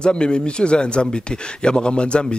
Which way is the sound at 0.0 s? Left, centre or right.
Left.